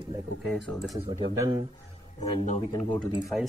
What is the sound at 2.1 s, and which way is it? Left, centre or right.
Speech, left.